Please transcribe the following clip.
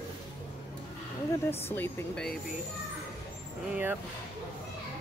Look at this sleeping baby. Yep.